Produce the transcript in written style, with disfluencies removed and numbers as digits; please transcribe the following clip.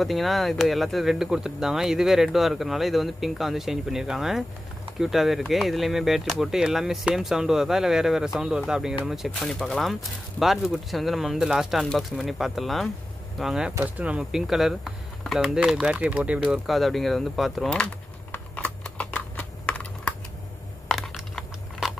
பார்த்தீங்கன்னா இது எல்லாத்துலையும் ரெட்டு கொடுத்துருந்தாங்க. இதுவே ரெட்டாக இருக்கிறனால இது வந்து பிங்காக வந்து சேஞ்ச் பண்ணியிருக்காங்க. க்யூட்டாகவே இருக்குது. இதுலேயுமே பேட்டரி போட்டு எல்லாமே சேம் சவுண்டு வருதா இல்லை வேறு வேறு சவுண்டு வருதா அப்படிங்கிற மாதிரி செக் பண்ணி பார்க்கலாம். பார்பி குட்டிஸ் வந்து நம்ம வந்து லாஸ்ட்டாக அன்பாக்சிங் பண்ணி பார்த்துடலாம். வாங்க, ஃபஸ்ட்டு நம்ம பிங்க் கலரில் வந்து பேட்டரியை போட்டு எப்படி ஒர்க் ஆகுது அப்படிங்கிறத வந்து பார்த்துருவோம்.